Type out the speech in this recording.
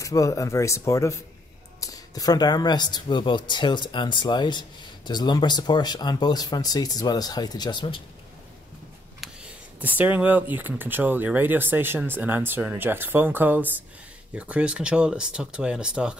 Comfortable and very supportive. The front armrest will both tilt and slide. There's lumbar support on both front seats as well as height adjustment. The steering wheel, you can control your radio stations and answer and reject phone calls. Your cruise control is tucked away in a stalk.